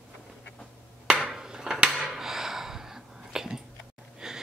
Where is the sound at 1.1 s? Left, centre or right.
Centre.